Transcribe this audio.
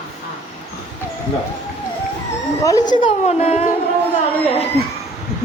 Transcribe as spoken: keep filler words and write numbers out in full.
வலிச்சுதான் போனேன். அழுக.